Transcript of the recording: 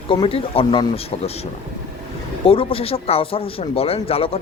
কমিটির অন্যান্য সদস্যরা। পৌর প্রশাসক কাউসার হোসেন বলেন, ঝালকাঠি।